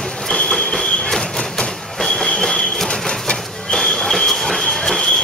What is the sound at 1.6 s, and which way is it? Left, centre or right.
Train, centre.